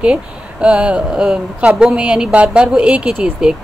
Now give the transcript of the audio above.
के ख्वाबों में, यानी बार बार वो एक ही चीज़ देखते।